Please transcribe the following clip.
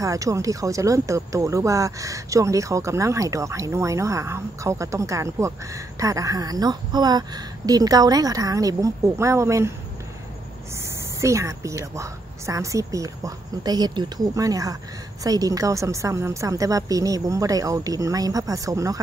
ค่ะ ช่วงที่เขาเจริญเติบโต หรือว่าช่วงที่เขากำลังให้ดอกให้หน่วยเนาะค่ะ เขาก็ต้องการพวกธาตุอาหารเนาะ เพราะว่าดินเก่าในกระถางนี่บุ๋มปลูกมาบ่แม่น 4-5 ปีแล้วบ่ 3-4 ปีแล้วบ่ ตั้งแต่เฮ็ดยูทูบมาเนี่ยค่ะ ใส่ดินเก่าซ้ำๆ ซ้ำๆ แต่ว่าปีนี้บุ๋มบ่ได้เอาดินใหม่มาผสมเนาะค่ะ